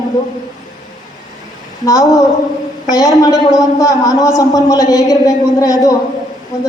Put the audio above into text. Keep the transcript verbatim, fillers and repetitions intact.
ನಮ್ಮದು. ನಾವು ತಯಾರು ಮಾಡಿಕೊಡುವಂಥ ಮಾನವ ಸಂಪನ್ಮೂಲ ಹೇಗಿರಬೇಕು ಅಂದರೆ ಅದು ಒಂದು.